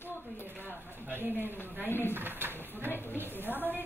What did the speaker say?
といえば、イケメンの代名詞ですけど、それに選ばれ